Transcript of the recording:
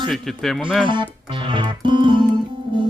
수 있기 때문에.